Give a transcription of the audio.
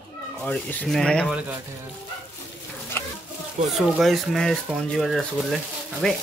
और इसमें है डबल काट है यार। सो गाइस इसमें है स्पॉन्जी वाले रसगुल्ले। अबे।